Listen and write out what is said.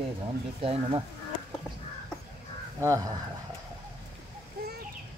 રામદૂતાય નમઃ. હા હા હા.